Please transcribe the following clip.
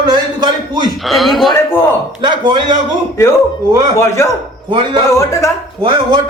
નહીં, તું ખાલી પૂછ. એની ગોળે કો. લે, ખોળી નાખું. એવું? ઓવે. બોલજો. ખોળી નાખું. 100%? હોય 100.